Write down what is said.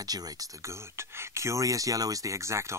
Exaggerates the good. Curious yellow is the exact